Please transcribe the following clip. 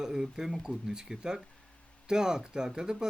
прямокутнички, так? Так. А тепер.